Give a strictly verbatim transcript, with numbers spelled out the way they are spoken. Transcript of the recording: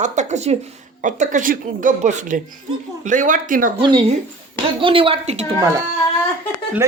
आता कशी आता कशी गप बसले. लय वाटते ना गुन्ही ही, लय गुन्ही वाटते की तुम्हाला लय.